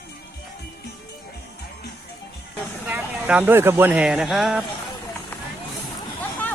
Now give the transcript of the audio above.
ตามด้วยขบวนแห่นะครับ